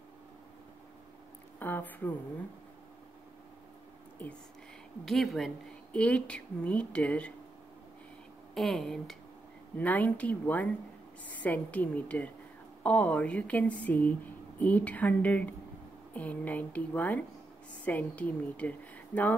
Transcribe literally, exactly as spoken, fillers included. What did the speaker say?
Of room is given eight meter and ninety-one centimeter, or you can say eight hundred ninety-one centimeter. Now.